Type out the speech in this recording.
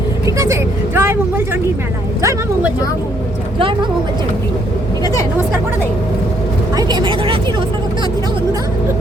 ঠিক আছে, জয় মঙ্গলচণ্ডীর মেলায়, জয় মা মঙ্গলচণ্ডী, জয় মা মঙ্গলচণ্ডী। ঠিক আছে, নমস্কার করে দেই। আমি ক্যামেরা ধরে আছি, নমস্কার করতে পারছি না বন্ধুরা।